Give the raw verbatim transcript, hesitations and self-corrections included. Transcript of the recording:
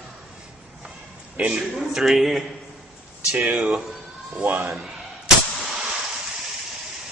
In three, two, one.